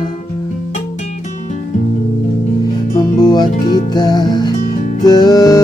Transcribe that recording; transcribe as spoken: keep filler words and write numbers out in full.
Membuat kita ter